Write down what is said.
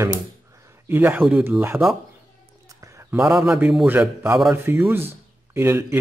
إلى حدود اللحظة مررنا بالموجب عبر الفيوز إلى.